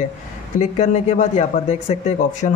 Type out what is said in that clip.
Click करने के बाद यहाँ पर देख सकते हैं एक ऑप्शन।